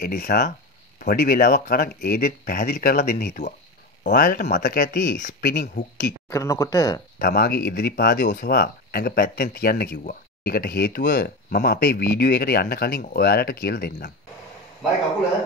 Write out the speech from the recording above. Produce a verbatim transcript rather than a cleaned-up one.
ඒ නිසා පොඩි වෙලාවක් අරන් ඒ දේත් පැහැදිලි කරලා දෙන්න හිතුවා. ඔයාලට මතක ඇති ස්පිනින් හුක් කික් කරනකොට තමාගේ ඉදිරි පාදය ඔසවා ඇඟ පැත්තෙන් තියන්න කිව්වා. ඒකට හේතුව මම අපේ වීඩියෝ එකට යන්න කලින් ඔයාලට කියලා දෙන්නම්. මගේ කකුල.